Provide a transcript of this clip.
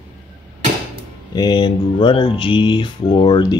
And Runner G for the